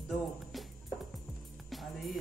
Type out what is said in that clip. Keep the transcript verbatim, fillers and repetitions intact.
दो। Olha aí.